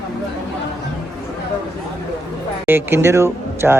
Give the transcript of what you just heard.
കേക്കിന്റെ ഒരു ചായ.